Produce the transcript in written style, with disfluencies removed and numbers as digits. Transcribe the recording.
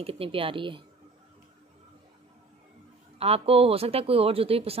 कितनी प्यारी है। आपको हो सकता है कोई और जूती भी पसंद।